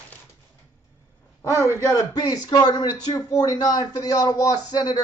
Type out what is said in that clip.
All right, we've got a base card number 249 for the Ottawa Senators.